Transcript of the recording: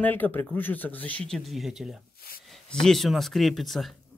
Панелька прикручивается к защите двигателя. Здесь у нас крепится.